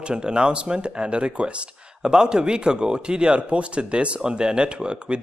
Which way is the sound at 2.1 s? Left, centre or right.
Right.